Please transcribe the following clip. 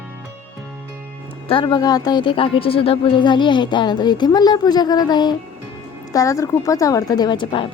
तर बघा, आता इथे काकीची सुद्धा पूजा झाली आहे. त्यानंतर इथे मल्हार पूजा करत आहे. त्याला तर खूपच आवडतं देवाच्या पाया.